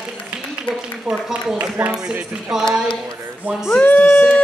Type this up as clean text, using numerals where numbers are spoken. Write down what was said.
Looking for couples 165, 166.